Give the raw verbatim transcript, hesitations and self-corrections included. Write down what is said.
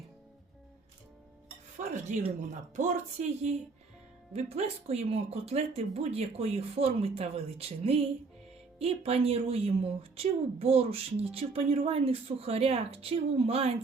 Фарш ділимо на порції, виплескуємо котлети будь-якої форми та величини і паніруємо чи у борошні, чи в панірувальних сухарях, чи у манці.